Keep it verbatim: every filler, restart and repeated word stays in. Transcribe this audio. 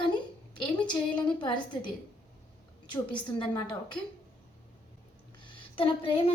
కానీ ఏమి చేయలేని పరిస్థితి చూపిస్తుందన్నమాట. ఓకే, తన ప్రేమ.